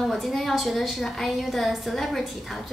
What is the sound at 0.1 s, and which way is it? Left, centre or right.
Speech, centre.